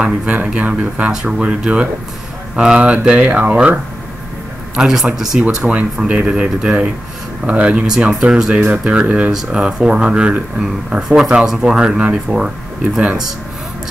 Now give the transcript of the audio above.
Event again would be the faster way to do it. Day, hour. I just like to see what's going from day to day to day. You can see on Thursday that there is 4,494 events.